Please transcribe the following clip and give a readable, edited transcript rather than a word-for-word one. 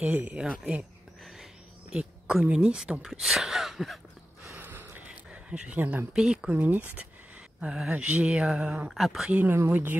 Et communiste en plus. Je viens d'un pays communiste. J'ai appris le mot Dieu.